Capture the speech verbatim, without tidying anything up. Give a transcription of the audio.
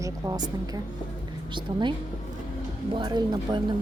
Дуже класненьке. Штани. Барель, напевне.